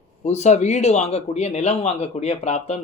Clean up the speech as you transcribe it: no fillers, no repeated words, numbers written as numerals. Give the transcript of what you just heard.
புதுசாக வீடு வாங்கக்கூடிய, நிலம் வாங்கக்கூடிய பிராப்தம்.